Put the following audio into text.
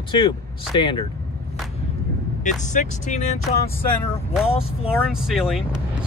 Tube, standard. It's 16 inch on center, walls, floor, and ceiling.